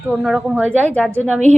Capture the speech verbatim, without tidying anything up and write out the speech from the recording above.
একটু অন্যরকম হয়ে যায়, যার জন্য আমি।